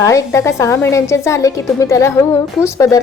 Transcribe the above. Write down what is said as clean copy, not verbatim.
बाळ एकदा का 6 महिन्यांचे झाले की तुम्ही त्याला हळूहळू ठोस पदार्थ.